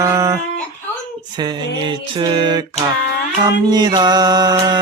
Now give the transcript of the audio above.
생일 축하합니다.